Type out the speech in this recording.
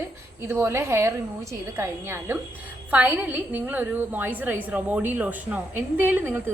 ഇതുപോലെ hair remove ചെയ്ത് കഴിഞ്ഞാലും ഫൈനലി നിങ്ങളൊരു മോയ്സ്ചറൈസറോ ബോഡി ലോഷനോ എന്തെങ്കിലും നിങ്ങൾ.